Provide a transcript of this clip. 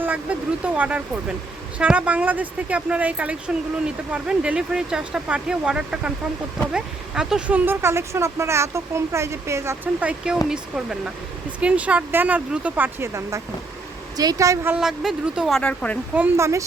লাগবে দ্রুত অর্ডার করবেন। সারা বাংলাদেশ থেকে আপনারা এই কালেকশনগুলো নিতে পারবেন। ডেলিভারি চার্জটা পাঠিয়ে অর্ডারটা কনফার্ম করতে হবে। এত সুন্দর কালেকশন আপনারা এত কম প্রাইজে পেয়ে যাচ্ছেন, তাই কেউ মিস করবেন না। স্ক্রিনশট দেন আর দ্রুত পাঠিয়ে দেন। দেখেন, যেইটাই ভাল লাগবে দ্রুত অর্ডার করেন, কম দামে।